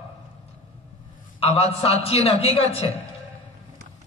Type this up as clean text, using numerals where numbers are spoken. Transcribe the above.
આ વાત સાચી અને હકીકત છે.